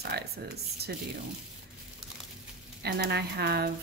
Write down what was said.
Sizes to do. And then I have